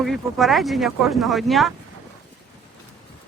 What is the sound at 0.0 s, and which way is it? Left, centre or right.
Speech, centre.